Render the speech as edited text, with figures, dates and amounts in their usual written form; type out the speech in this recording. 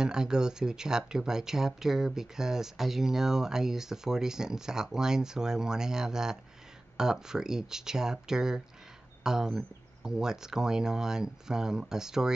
I go through chapter by chapter because, as you know, I use the 40-sentence outline, so I want to have that up for each chapter, what's going on from a story.